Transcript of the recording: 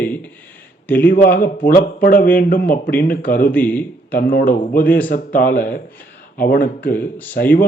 தெளிவாக புலப்பட வேண்டும் அப்படின்னு கருதி தன்னோட உபதேசத்தால் அவனுக்கு சைவ.